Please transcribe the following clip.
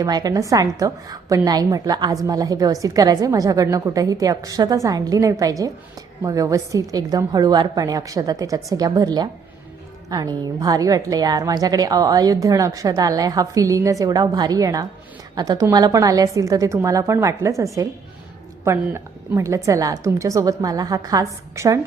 माझ्याकडनं सांडतं, पण नाही म्हटलं आज मला हे व्यवस्थित करायचं आहे, माझ्याकडनं कुठंही ते अक्षता सांडली नाही पाहिजे. मग व्यवस्थित एकदम हळूवारपणे अक्षता त्याच्यात सगळ्या भरल्या आणि भारी वाटलं यार, माझ्याकडे अयोध्येहून अक्षता आलाय हा फिलिंगच एवढा भारी आहे ना. आता तुम्हाला पण आले असतील तर ते तुम्हाला पण वाटलंच असेल, पण म्हटलं चला तुमच्यासोबत मला हा खास क्षण.